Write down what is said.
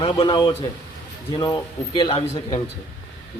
ઘણા બનાવો છે જેનો ઉકેલ આવી શકે એમ છે.